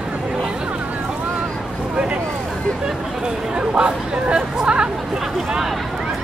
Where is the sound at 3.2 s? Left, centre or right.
Centre.